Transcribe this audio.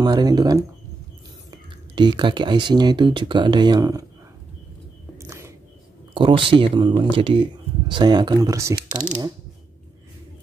Kemarin itu kan di kaki IC nya itu juga ada yang korosi ya teman-teman. Jadi saya akan bersihkan ya.